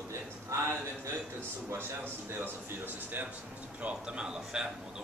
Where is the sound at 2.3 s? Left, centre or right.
Right.